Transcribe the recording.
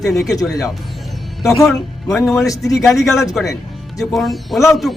রেখে চলে যাও। তখন মহেন্দ্র মালের স্ত্রী গালিগালাজ করেন যে কোন ওলাউটো।